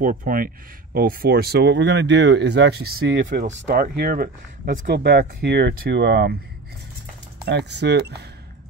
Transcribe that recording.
4.04. So what we're going to do is actually see if it'll start here, but let's go back here to exit.